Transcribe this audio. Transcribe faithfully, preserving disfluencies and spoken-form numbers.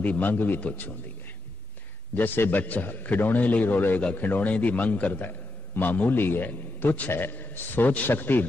دی منگ وی تچھ ہوندی ہے۔ جیسے بچہ کھڈونے لئی رو لئے گا، کھڈونے دی منگ کردا ہے، معمولی ہے، تچھ ہے، سوچ شکتی۔